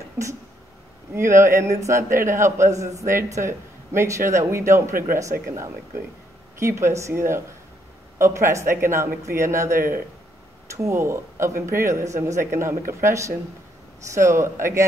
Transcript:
You know, and it's not there to help us. It's there to make sure that we don't progress economically, keep us, you know, oppressed economically. Another tool of imperialism is economic oppression. So again,